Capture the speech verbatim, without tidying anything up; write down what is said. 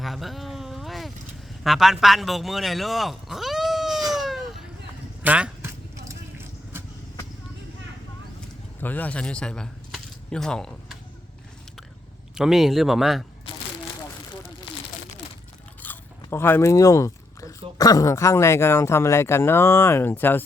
ครับเอ้ย หาปันปันโบกมือหน่อยลูก ฮะ โถยฉันอยู่ใส่ปะ อยู่ห้อง มามี่ลืมบอกมา ใครไม่ยุ่ง ข้างในกำลังทำอะไรกันเนาะแซว